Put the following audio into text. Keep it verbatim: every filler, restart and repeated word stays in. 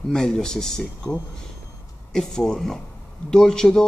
meglio se secco, e forno. Dolce dolce.